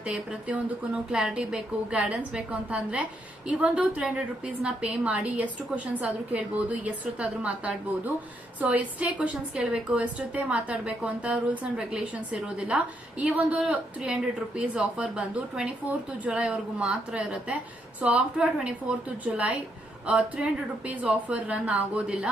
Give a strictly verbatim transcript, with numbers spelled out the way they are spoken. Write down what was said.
ಪ್ರತಿಯೊಂದಕ್ಕೂ ಕ್ಲಾರಿಟಿ ಬೇಕು, ಗೈಡೆನ್ಸ್ ಬೇಕು ಅಂತ ಅಂದ್ರೆ ಈ ಒಂದು three hundred rupees ನ ಪೇ ಮಾಡಿ ಎಷ್ಟು ಕ್ವಶನ್ಸ್ ಆದ್ರೂ ಕೇಳ್ಬೋದು, ಎಷ್ಟೊತ್ತಾದ್ರೂ ಮಾತಾಡ್ಬೋದು. ಸೊ ಎಷ್ಟೇ ಕ್ವಶನ್ಸ್ ಕೇಳಬೇಕು, ಎಷ್ಟೊತ್ತೇ ಮಾತಾಡಬೇಕು ಅಂತ rules and regulations ಇರೋದಿಲ್ಲ. ಈ ಒಂದು three hundred rupees offer ಬಂದು ಟ್ವೆಂಟಿ ಫೋರ್ತ್ ಜುಲೈವರೆಗೂ ಮಾತ್ರ ಇರುತ್ತೆ. So after twenty fourth July three hundred rupees offer run ಆಗೋದಿಲ್ಲ.